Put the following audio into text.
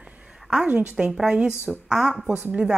A gente tem para isso a possibilidade.